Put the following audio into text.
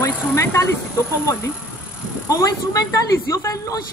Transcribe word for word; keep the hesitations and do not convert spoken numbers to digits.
Instrumentalist tó kọ́ wọlé, àwọn instrumentalist yóò fẹ́ launch.